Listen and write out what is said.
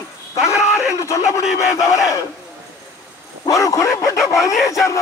தகராறு என்று சொல்ல முடியுமே தவிர ஒரு குறிப்பிட்ட பகுதியை சேர்ந்த.